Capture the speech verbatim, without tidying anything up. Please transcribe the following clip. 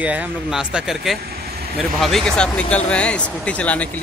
गया है। हम लोग नाश्ता करके मेरे भाभी के साथ निकल रहे हैं स्कूटी चलाने के लिए।